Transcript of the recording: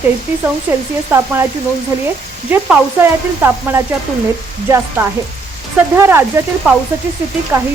33 अंश सेल्सिअस तापमानाची नोंद झाली आहे, जे पावसाळ्यातील तापमानाच्या तुलनेत जास्त आहे. सध्या राज्यातील पावसाची स्थिती काही.